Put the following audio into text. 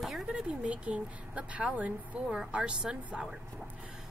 We are going to be making the pollen for our sunflower.